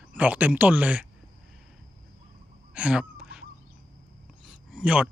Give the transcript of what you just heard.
ดอกเต็มต้นเลย นะครับ ยอด